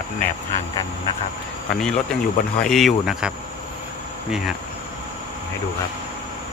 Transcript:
แหนบห่างกันนะครับ ตอนนี้รถยังอยู่บนหอยอยู่นะครับ นี่ฮะ ให้ดูครับ